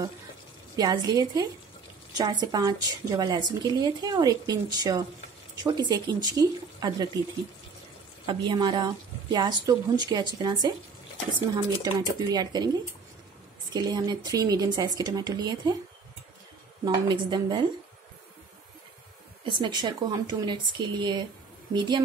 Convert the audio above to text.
प्याज लिए थे, 4 से 5 जवा लहसुन के लिए थे और एक पिंच, छोटी से 1 इंच की अदरक ली थी। अब ये हमारा प्याज तो भुंज गया अच्छी तरह से, इसमें हम ये tomato puree add करेंगे। इसके लिए हमने 3 मीडियम साइज़ के टोमेटो लिए थे। Now mix them well. इस मिक्सचर को हम 2 मिनट्स के लिए मीडियम।